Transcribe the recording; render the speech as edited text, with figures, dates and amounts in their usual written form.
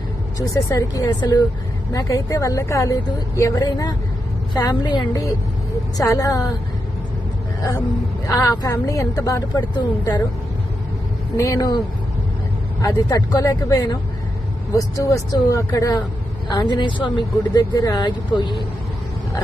చూసేసరికి అసలు నాకైతే వల్ల కాలేదు. ఎవరైనా ఫ్యామిలీ అండి, చాలా ఆ ఫ్యామిలీ ఎంత బాధపడుతూ ఉంటారో నేను అది తట్టుకోలేకపోయాను. వస్తూ వస్తూ అక్కడ ఆంజనేయ స్వామి గుడి దగ్గర ఆగిపోయి.